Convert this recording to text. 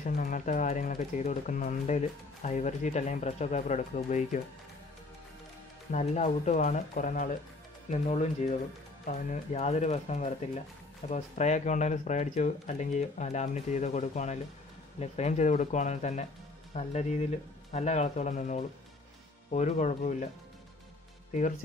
അങ്ങനത്തെ കാര്യങ്ങളൊക്കെ ചെയ്ത് കൊടുക്കുന്നുണ്ടെങ്കിൽ ഐവറി ഷീറ്റ് അല്ലെങ്കിൽ ബ്രസ്റ്റോ പേപ്പർ എടുക്കുക, ഉപയോഗിക്കുക. നല്ല ഔട്ടുമാണ്, കുറേ നാൾ നിന്നോളും ചെയ്തോളും, അതിന് യാതൊരു പ്രശ്നവും വരത്തില്ല. അപ്പോൾ സ്പ്രേ ഒക്കെ ഉണ്ടെങ്കിൽ സ്പ്രേ അടിച്ച് അല്ലെങ്കിൽ ലാമിനേറ്റ് ചെയ്ത് കൊടുക്കുവാണെങ്കിൽ അല്ലെങ്കിൽ ഫ്രെയിം ചെയ്ത് കൊടുക്കുവാണെങ്കിൽ തന്നെ നല്ല രീതിയിൽ നല്ല കാലത്തോളം നിന്നോളും, ഒരു കുഴപ്പമില്ല. തീർച്ചയായും.